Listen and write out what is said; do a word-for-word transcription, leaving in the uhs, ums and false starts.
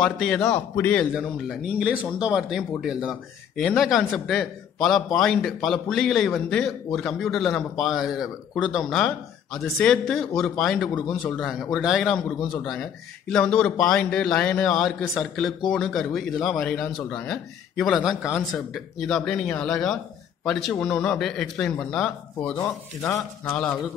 வார்த்தையை தான் அப்படியே எழுதணும் இல்லை, நீங்களே சொந்த வார்த்தையும் போட்டு எழுதலாம். என்ன கான்செப்ட்டு? பல பாயிண்ட், பல புள்ளிகளை வந்து ஒரு கம்ப்யூட்டரில் நம்ம பா கொடுத்தோம்னா அது சேர்த்து ஒரு பாயிண்ட் கொடுக்கும்னு சொல்கிறாங்க, ஒரு டயக்ராம் கொடுக்கும்னு சொல்கிறாங்க. இல்லை வந்து ஒரு point, line, arc, circle, cone, curve இதெல்லாம் வரையடான்னு சொல்கிறாங்க. இவ்வளோ தான் கான்செப்ட். இதை அப்படியே நீங்கள் அழகாக படித்து ஒன்று ஒன்றும் அப்படியே எக்ஸ்பிளைன் பண்ணால் போதும். இதுதான் நாலாவது.